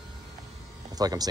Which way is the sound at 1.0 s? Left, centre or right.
Centre.